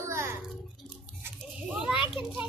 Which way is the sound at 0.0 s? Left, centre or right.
Right.